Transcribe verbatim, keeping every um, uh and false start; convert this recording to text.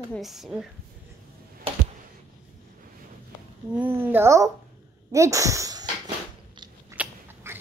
No.